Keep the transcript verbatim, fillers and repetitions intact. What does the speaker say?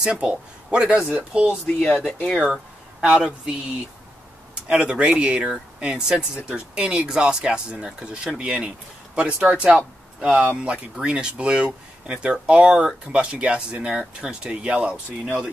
Simple. What it does is it pulls the uh, the air out of the out of the radiator and senses if there's any exhaust gases in there, because there shouldn't be any. But it starts out um, like a greenish blue, and if there are combustion gases in there, it turns to yellow. So you know that.